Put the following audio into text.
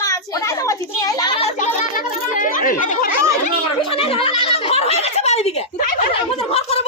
ওটাই তো বলছি, তুমি এই লাগাতে ঘর হয়ে গেছে বাড়িদিকে। আমাদের ঘর করে।